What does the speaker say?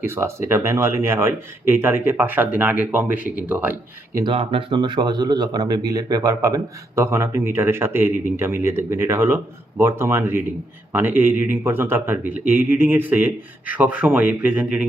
কিছু আছে, এটা ম্যানুয়ালি নেওয়া হয়। এই তারিখে 5-7 দিন আগে কম বেশি কিন্তু হয়। কিন্তু আপনার জন্য সহজ হলো যখন আপনি বিলের পেপার পাবেন তখন আপনি মিটারের সাথে এই রিডিংটা মিলিয়ে দেখবেন। এটা হলো বর্তমান রিডিং, মানে এই রিডিং পর্যন্ত আপনার বিল। এই রিডিংয়ের চেয়ে সবসময় এই প্রেজেন্ট রিডিং।